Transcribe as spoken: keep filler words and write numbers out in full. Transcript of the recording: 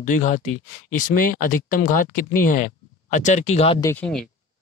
द्विघाती। इसमें अधिकतम घात कितनी है, अचर की घात देखेंगे।